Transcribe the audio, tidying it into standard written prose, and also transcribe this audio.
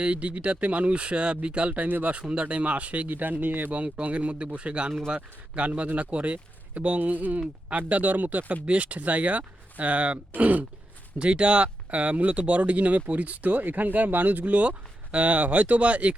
এই ডিগিটাতে মানুষ বিকাল টাইমে বা সন্ধ্যা টাইমে আসে গিটার নিয়ে এবং টঙের মধ্যে বসে গান বাজনা করে এবং আড্ডা দেওয়ার মতো একটা বেস্ট জায়গা, যেটা মূলত বড় ডিগি নামে পরিচিত। এখানকার মানুষগুলো হয়তোবা।